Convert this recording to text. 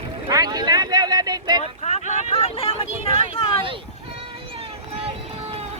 มากินน้ำเร็วแล้วเด็ก พักมาพักแล้วมากินน้ำก่อน